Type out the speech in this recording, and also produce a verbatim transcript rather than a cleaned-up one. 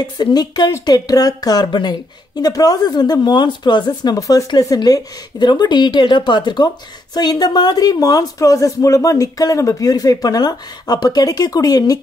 Nickel tetra carbonyl. இந்த process வந்து மான்ஸ் process. நம்ம ஃபர்ஸ்ட் லெசன்லேயே இது ரொம்ப டீட்டெயில்டாக பார்த்துருக்கோம். ஸோ இந்த மாதிரி மான்ஸ் ப்ராசஸ் மூலமாக நிக்கலை நம்ம பியூரிஃபை பண்ணலாம். அப்போ கிடைக்கக்கூடிய நிக்.